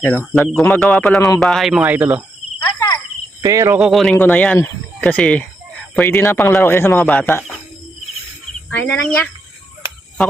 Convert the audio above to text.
Yan o. Gumagawa pa lang ng bahay, mga idol, oh. Pero kukunin ko na yan kasi pwede na pang laro yan sa mga bata. Ay na lang niya. Ako.